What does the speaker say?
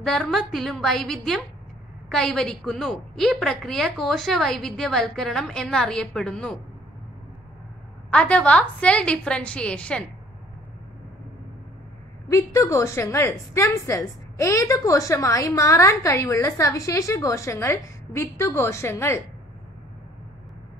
ധർമ്മത്തിലും വൈവിധ്യം കൈവരിക്കുന്നു. ഈ പ്രക്രിയ കോശവൈവിധ്യവൽക്കരണം എന്നറിയപ്പെടുന്നു, അഥവാ സെൽ ഡിഫറൻഷിയേഷൻ. വിത്തുകോശങ്ങൾ, stem cells. ഏതു കോശമായി മാറാൻ കഴിവുള്ള സവിശേഷ കോശങ്ങൾ വിത്തുകോശങ്ങൾ.